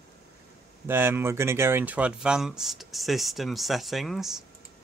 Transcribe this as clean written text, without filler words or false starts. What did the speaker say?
Then we're going to go into advanced system settings.